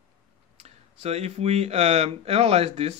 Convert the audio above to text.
So if we analyze this,